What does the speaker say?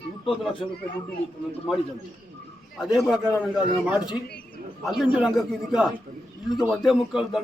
30 ಲಕ್ಷ ರೂಪಾಯಿ ದುಡ್ಡು ನಂಗೆ ಮಾಡಿದಂತೆ. ಅದೇ ಪ್ರಕಾರ ನಂಗೆ ಅದನ್ನು ಮಾಡಿಸಿ ಅಲ್ಲಿಂದ ನಂಗೆ ಇದಕ್ಕೆ ಇಲ್ಲಿಗೆ 1.75.